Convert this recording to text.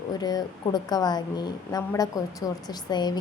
ഒരു കുടുക്ക വാങ്ങി നമ്മുടെ കുറച്ച് കുറച്ച് സേവിങ്.